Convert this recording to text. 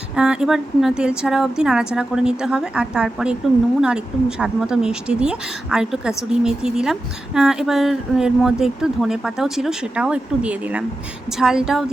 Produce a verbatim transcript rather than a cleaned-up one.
এবার তেল ছাড়া অবধি নাড়াচাড়া করে নিতে হবে। আর তারপরে একটু নুন আর একটু স্বাদ মতো মিষ্টি দিয়ে আর একটু কাসুরি মেথি দিলাম। এবার এর মধ্যে একটু ধনে পাতাও ছিল, সেটাও একটু দিয়ে দিলাম। ঝালটাও।